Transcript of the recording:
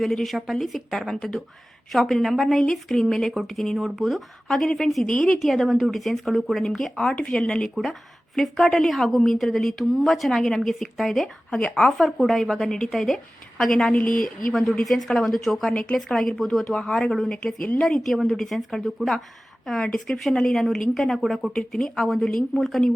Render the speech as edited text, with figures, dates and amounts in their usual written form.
Jewellery ಶಾಪಲ್ಲಿ ಸಿಗ್ತಾ ಇರುವಂಥದ್ದು. ಶಾಪಿನ ನಂಬರ್ನ ಇಲ್ಲಿ ಸ್ಕ್ರೀನ್ ಮೇಲೆ ಕೊಟ್ಟಿದ್ದೀನಿ, ನೋಡ್ಬೋದು. ಹಾಗೆಯೇ ಫ್ರೆಂಡ್ಸ್, ಇದೇ ರೀತಿಯಾದ ಒಂದು ಡಿಸೈನ್ಸ್ಗಳು ಕೂಡ ನಿಮಗೆ ಆರ್ಟಿಫಿಷಿಯಲ್ನಲ್ಲಿ ಕೂಡ ಫ್ಲಿಪ್ಕಾರ್ಟಲ್ಲಿ ಹಾಗೂ ಮಿಂತ್ರದಲ್ಲಿ ತುಂಬ ಚೆನ್ನಾಗಿ ನಮಗೆ ಸಿಗ್ತಾ ಇದೆ. ಹಾಗೆ ಆಫರ್ ಕೂಡ ಇವಾಗ ನಡೀತಾ ಇದೆ. ಹಾಗೆ ನಾನಿಲ್ಲಿ ಈ ಒಂದು ಡಿಸೈನ್ಸ್ಗಳ ಒಂದು ಚೋಕರ್ ನೆಕ್ಲೆಸ್ಗಳಾಗಿರ್ಬೋದು ಅಥವಾ ಹಾರಗಳು, ನೆಕ್ಲೆಸ್, ಎಲ್ಲ ರೀತಿಯ ಒಂದು ಡಿಸೈನ್ಸ್ಗಳದ್ದು ಕೂಡ ಡಿಸ್ಕ್ರಿಪ್ಷನಲ್ಲಿ ನಾನು ಲಿಂಕನ್ನು ಕೂಡ ಕೊಟ್ಟಿರ್ತೀನಿ. ಆ ಒಂದು ಲಿಂಕ್ ಮೂಲಕ ನೀವು.